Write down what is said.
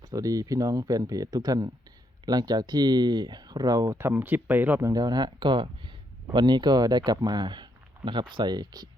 สวัสดีพี่น้องแฟนเพจทุกท่าน หลังจากที่เราทำคลิปไปรอบหนึ่งแล้วนะฮะก็ วันนี้ก็ได้กลับมานะครับ ใส่